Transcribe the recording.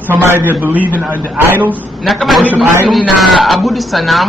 Somebody that believe in the idols, Na kama mimi mtu worship idols, ninaabudu sanamu.